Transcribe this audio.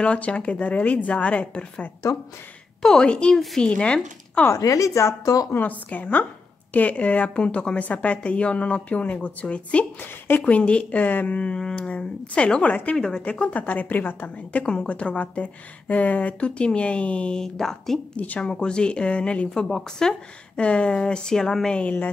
Veloce anche da realizzare, è perfetto. Poi infine ho realizzato uno schema che appunto, come sapete, io non ho più un negozio Etsy e quindi se lo volete mi dovete contattare privatamente. Comunque trovate tutti i miei dati, diciamo così, nell'info box, sia la mail.